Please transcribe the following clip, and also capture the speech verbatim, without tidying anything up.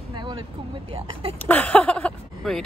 No one had come with you. Rude.